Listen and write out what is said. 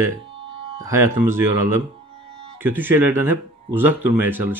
Hayatımızı yoralım. Kötü şeylerden hep uzak durmaya çalışalım.